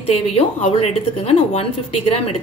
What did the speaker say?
தேவையோ அவ்வளோ எடுத்துக்கோங்க. நான் 150 கிராம்.